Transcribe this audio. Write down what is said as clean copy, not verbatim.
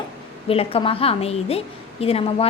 விளக்கமாக அமையுது. இது நம்ம.